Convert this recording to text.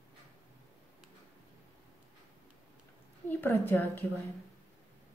И протягиваем.